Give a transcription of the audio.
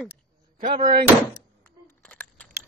Covering.